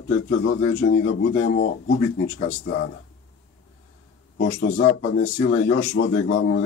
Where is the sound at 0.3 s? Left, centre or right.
Left.